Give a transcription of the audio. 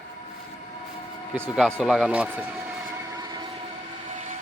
কিছু গাছও লাগানো আছে।